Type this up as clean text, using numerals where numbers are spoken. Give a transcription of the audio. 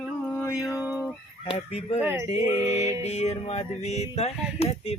To you. Happy birthday, dear Madhavi. Happy.